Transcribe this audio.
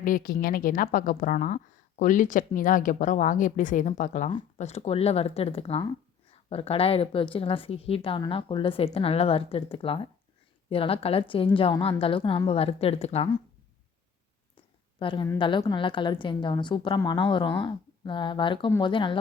எப்படி இருக்கீங்க? இன்றைக்கி என்ன பார்க்க போகிறோன்னா கொல்லி சட்னி தான் வைக்க போகிறோம். வாங்க எப்படி செய்யுதுன்னு பார்க்கலாம். ஃபஸ்ட்டு கொள்ளை வறுத்து எடுத்துக்கலாம். ஒரு கடாய் அடுப்பு வச்சு நல்லா ஹீட் ஆகணுன்னா கொள்ளை சேர்த்து நல்லா வறுத்து எடுத்துக்கலாம். இதெல்லாம் கலர் சேஞ்ச் ஆகணும், அந்த அளவுக்கு நம்ம வறுத்து எடுத்துக்கலாம். பாருங்கள், இந்த அளவுக்கு நல்லா கலர் சேஞ்ச் ஆகணும். சூப்பராக மணம் வரும். வறுக்கும் போதே நல்லா.